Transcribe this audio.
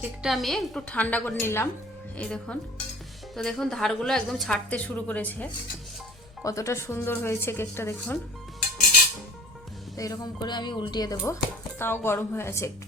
কেকটা আমি একটু ঠান্ডা করে নিলাম, এই দেখুন। তো দেখুন ধারগুলো একদম ছাড়তে শুরু করেছে, কতটা সুন্দর হয়েছে কেকটা দেখুন। তো এরকম করে আমি উল্টিয়ে দেবো, তাও গরম হয়ে আছে একটু।